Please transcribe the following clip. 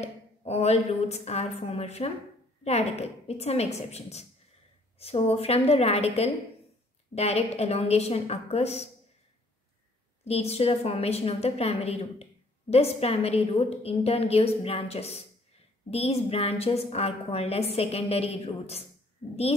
All roots are formed from radicle with some exceptions. So from the radicle, direct elongation occurs, leads to the formation of the primary root. This primary root in turn gives branches. These branches are called as secondary roots. These